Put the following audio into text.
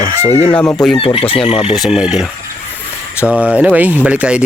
So yun lamang po yung purpose niyan, mga bossing, mga idol. So anyway, balik tayo.